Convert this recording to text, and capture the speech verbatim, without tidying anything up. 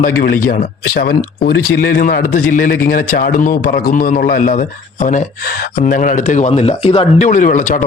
ഉണ്ടാക്കി വിളിക്കുകയാണ്. പക്ഷെ അവൻ ഒരു ചില്ലയിൽ നിന്ന് അടുത്ത ചില്ലയിലേക്ക് ഇങ്ങനെ ചാടുന്നു, പറക്കുന്നു എന്നുള്ളതല്ലാതെ അവനെ ഞങ്ങളുടെ അടുത്തേക്ക് വന്നില്ല. ഇത് അടിപൊളി ഒരു വെള്ളച്ചാട്ടം.